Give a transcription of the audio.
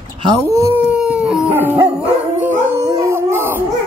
How?